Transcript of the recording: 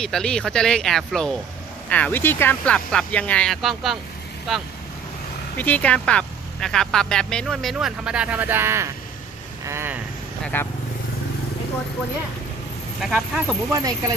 อิตาลีเขาจะเรียก Air Flow วิธีการปรับปรับยังไงอ่ะกล้องกล้องกล้อง วิธีการปรับนะครับ ปรับแบบ manual manual ธรรมดาธรรมดา นะครับ ไอตัวเนี้ย นะครับ ถ้าสมมุติว่าในกร